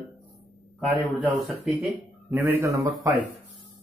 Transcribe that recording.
कार्य ऊर्जा और शक्ति के न्यूमेरिकल नंबर 5।